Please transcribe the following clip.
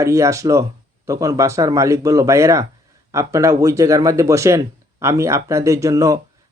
দাঁড়িয়ে আসলো। তখন বাসার মালিক বলল, ভাইয়েরা আপনারা ওই জায়গার মধ্যে বসেন, আমি আপনাদের জন্য